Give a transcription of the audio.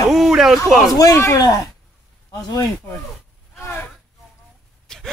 Ooh, that was close. I was waiting for that. I was waiting for it.